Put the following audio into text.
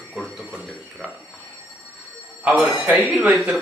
கொடுத்து கொண்டிருக்கிறார். அவர் கையில் வைத்திருப்ப.